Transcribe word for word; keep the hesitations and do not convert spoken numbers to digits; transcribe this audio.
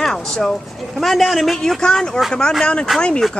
Now. So come on down and meet Yukon, or come on down and claim Yukon.